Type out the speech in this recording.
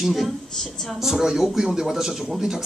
言、それはよく読んで、私たち本当にたく